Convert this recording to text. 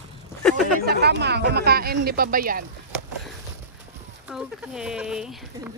Uli sa kama, kumakain, di pa bayad. Okay.